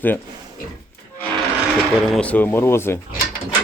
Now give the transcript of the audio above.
Що переносили морози.